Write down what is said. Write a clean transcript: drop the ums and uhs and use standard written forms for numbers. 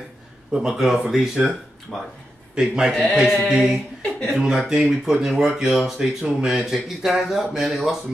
With my girl Felicia. Mike. Big Mike in the place to be. Doing our thing. We putting in work, y'all. Stay tuned, man. Check these guys out, man. They awesome.